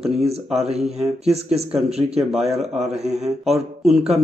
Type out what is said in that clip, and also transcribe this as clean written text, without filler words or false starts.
Companies आ रही हैं, किस किस कंट्री के बायर आ रहे हैं और उनका।